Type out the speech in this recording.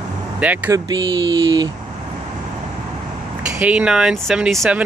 That could be K977.